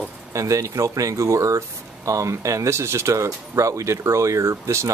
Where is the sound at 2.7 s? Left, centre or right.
Right.